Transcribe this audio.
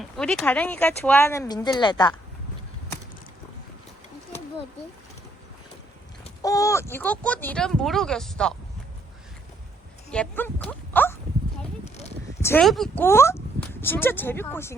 우리 가령이가 좋아하는 민들레다. 이게 뭐지? 어, 이거 꽃 이름 모르겠어. 예쁜 꽃? 어? 제비꽃? 진짜 제비꽃인가?